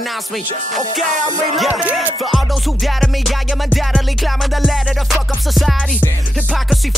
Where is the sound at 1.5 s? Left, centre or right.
Centre.